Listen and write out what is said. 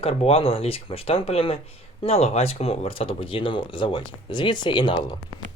Карбував англійськими штемпелями на Луганському верстатобудівному заводі. Звідси і назва.